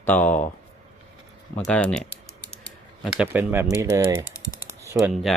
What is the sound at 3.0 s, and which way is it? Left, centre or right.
Speech, centre.